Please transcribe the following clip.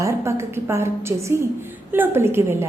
Car పక్కకి park చేసి లోపలికి వెళ్ళాడు.